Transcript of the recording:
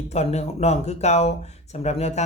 ตอนน้องคือเก่าสำหรับแนวทาง